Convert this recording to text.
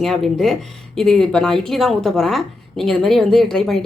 அப்படின்ட்டு. இது இப்போ நான் இட்லி தான் ஊற்ற போகிறேன். நீங்கள் இது மாதிரி வந்து ட்ரை பண்ணிவிட்டு.